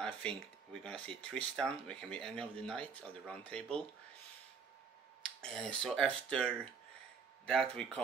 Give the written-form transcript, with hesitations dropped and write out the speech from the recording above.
I think we're gonna see Tristan. We can be any of the knights of the Round Table. So after that we